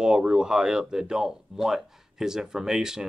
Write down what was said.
Real high up that don't want his information.